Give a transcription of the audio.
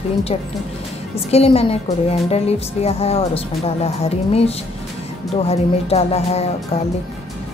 Green चटनी। इसके लिए मैंने कोरिएंडर लीव्स लिया है और उसमें डाला हरी मिर्च, 2 हरी मिर्च डाला है और गार्लिक।